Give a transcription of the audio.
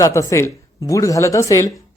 जात असेल, बूट घालत असेल.